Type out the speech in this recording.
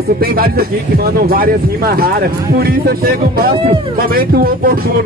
Tem vários aqui que mandam várias rimas raras. Por isso eu chego, mostro, momento oportuno.